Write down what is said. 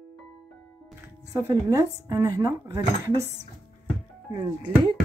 صافي البنات، أنا هنا غادي نحبس من الدليك.